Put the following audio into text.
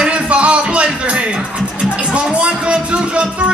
It is for all Blazer heads. Come one, come two, come three.